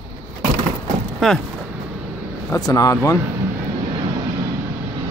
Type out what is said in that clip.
Huh. That's an odd one.